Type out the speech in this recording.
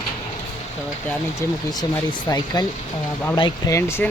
તો ત્યાં નીચે મૂકી છે મારી સાયકલ. આપણા એક ફ્રેન્ડ છે.